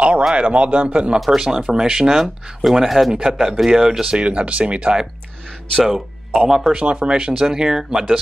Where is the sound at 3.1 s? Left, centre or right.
Centre.